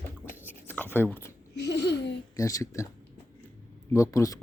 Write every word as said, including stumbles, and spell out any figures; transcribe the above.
Kafayı vurdum. Gerçekten. Bak burası.